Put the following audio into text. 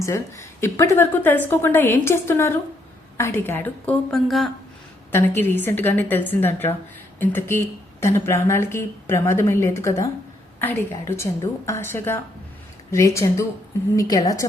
Sir, ఇప్పటి వరకు తెలుసుకోకుండా ఏం చేస్తున్నారు? అడిగాడు కోపంగా. తనకి రీసెంట్గానే తెలిసిందంట్రా. ఇంతకీ తన ప్రాణాలకి ప్రమాదమేం లేదు కదా? అడిగాడు చందు ఆశగా. రే చందు, నీకెలా